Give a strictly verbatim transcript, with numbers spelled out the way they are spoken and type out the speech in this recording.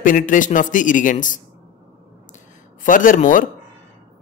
Penetration of the irrigants. Furthermore,